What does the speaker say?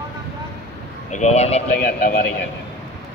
Nagwa-warm up lang yan, tama rin yan.